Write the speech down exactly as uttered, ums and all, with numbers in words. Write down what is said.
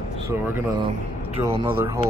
So we're gonna drill another hole.